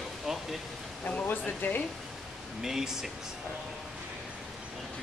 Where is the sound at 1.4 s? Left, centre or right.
Left.